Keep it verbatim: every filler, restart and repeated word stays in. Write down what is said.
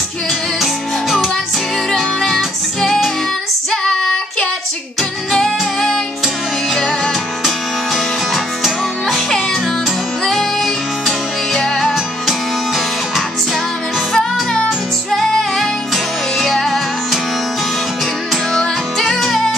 'Cause what you don't understand is I catch a grenade for ya. I throw my hand on the blade for ya. I jump in front of a train for ya. You know I do.